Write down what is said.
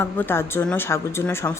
মাখবো, তার জন্য সাবুর জন্য সমস্ত।